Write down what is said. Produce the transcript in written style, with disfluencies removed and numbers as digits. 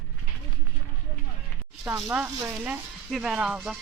Şuradan da böyle biber aldım.